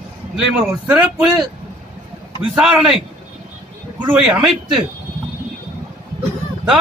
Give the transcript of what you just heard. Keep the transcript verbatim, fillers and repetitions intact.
ஒரு சிறப்பு விசாரணை குழுவை அமைத்து.